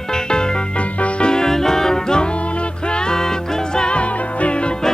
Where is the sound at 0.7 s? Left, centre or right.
Left.